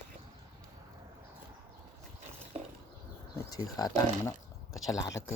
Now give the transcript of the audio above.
ไม่ถือขาตั้งมาเนาะก็ฉลาดเหลือเกิน